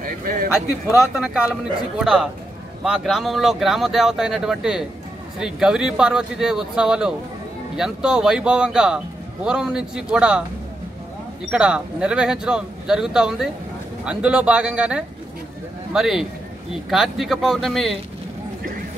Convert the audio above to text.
అతి పురాతన కాలం నుంచి కూడా మా గ్రామంలో గ్రామ దేవత అయినటువంటి శ్రీ గౌరీ పార్వతీదేవి ఉత్సవాలు ఎంతో వైభవంగా పూర్వం నుంచి కూడా ఇక్కడ నిర్వహించడం జరుగుతూ ఉంది. అందులో భాగంగానే మరి ఈ కార్తీక పౌర్ణమి.